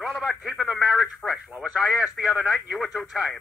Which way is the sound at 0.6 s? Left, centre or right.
Centre.